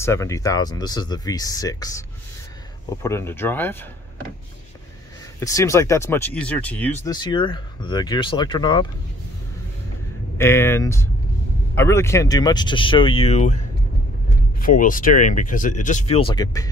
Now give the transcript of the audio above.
70,000. This is the V6. We'll put it into drive. It seems like that's much easier to use this year, the gear selector knob. And I really can't do much to show you four-wheel steering because it just feels like a